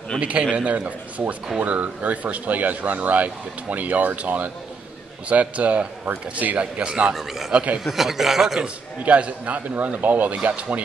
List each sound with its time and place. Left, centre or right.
0.2 s a man's voice: right
7.2 s a man's voice: centre
7.5 s speech: right
7.8 s a man's voice: centre
9.0 s a man's voice: right